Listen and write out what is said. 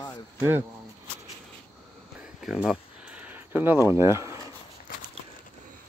Yeah. Got another one there.